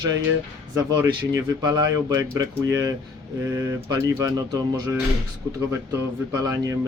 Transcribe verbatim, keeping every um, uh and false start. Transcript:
Grzeje, zawory się nie wypalają, bo jak brakuje y, paliwa, no to może skutkować to wypalaniem.